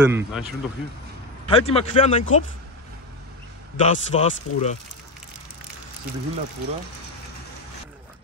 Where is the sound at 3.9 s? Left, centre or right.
Left.